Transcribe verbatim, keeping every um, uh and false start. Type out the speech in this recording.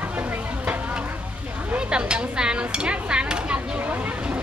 តែមិនដឹងសានឹងស្ងាត់សានឹងស្ងាត់យូរណា។